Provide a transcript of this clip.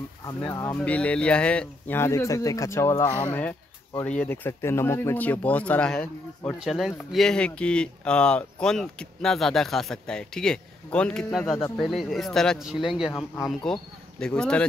हमने आम भी ले लिया है, यहाँ देख सकते हैं कच्चा वाला आम है। और ये देख सकते हैं नमक मिर्ची बहुत सारा है। और चैलेंज ये है कि कौन कितना ज़्यादा खा सकता है, ठीक है, कौन कितना ज़्यादा। पहले इस तरह छीलेंगे हम आम को, देखो इस तरह।